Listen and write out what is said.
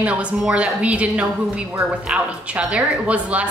That was more that we didn't know who we were without each other. It was less